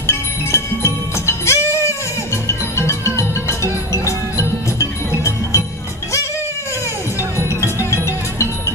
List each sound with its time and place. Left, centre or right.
0.0 s music: left
4.4 s music: left
7.6 s music: left